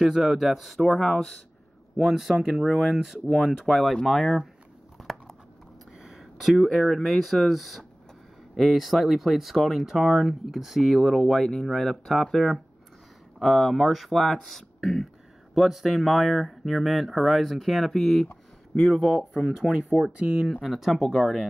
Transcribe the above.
Shizo Death Storehouse, 1 Sunken Ruins, 1 Twilight Mire, 2 Arid Mesas, a slightly played Scalding Tarn. You can see a little whitening right up top there. Marsh Flats, Bloodstained Mire, Near Mint, Horizon Canopy, Mutavault from 2014, and a Temple Garden.